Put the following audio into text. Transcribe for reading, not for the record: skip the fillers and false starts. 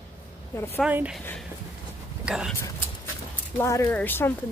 Gotta find like a ladder or something.